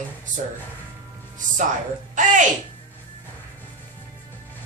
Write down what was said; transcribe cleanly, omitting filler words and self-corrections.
Sir. Sire. Hey!